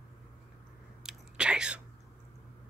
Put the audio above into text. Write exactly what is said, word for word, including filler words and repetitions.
Chase.